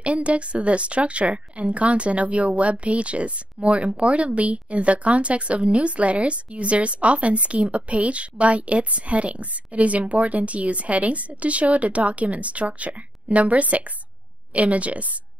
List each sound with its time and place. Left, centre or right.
0.0 s a woman's voice: right